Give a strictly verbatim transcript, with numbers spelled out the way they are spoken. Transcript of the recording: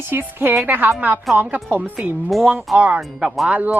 ชีสเค้กนะคะมาพร้อมกับผมสีม่วงอ่อนแบบว่า